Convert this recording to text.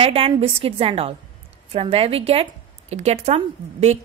Bread and biscuits and all. From where we get? It get from